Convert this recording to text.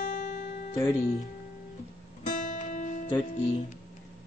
Third E, third E.